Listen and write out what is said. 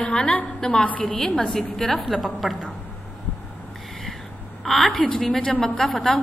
नमाज के लिए मस्जिद की तरफ लपक पड़ता। 8 हिजरी में जब मक्का फतह।